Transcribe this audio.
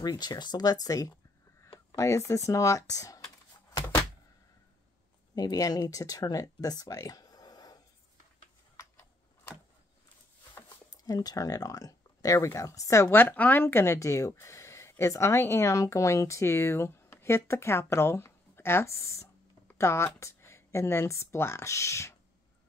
Reach here. So let's see. Why is this not? Maybe I need to turn it this way and turn it on. There we go. So what I'm going to do is I am going to hit the capital S dot and then splash.